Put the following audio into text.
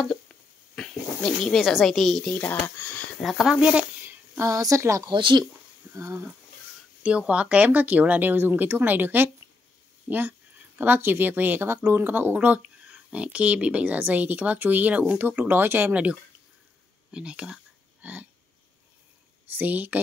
Bệnh lý về dạ dày thì là các bác biết đấy, rất là khó chịu, tiêu hóa kém các kiểu là đều dùng cái thuốc này được hết nhá. Các bác chỉ việc về các bác đun các bác uống thôi. Đấy, khi bị bệnh dạ dày thì các bác chú ý là uống thuốc lúc đói cho em là được. Đây này các bác. Đấy. Dế cây.